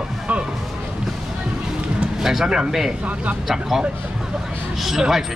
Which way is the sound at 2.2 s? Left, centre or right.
Centre.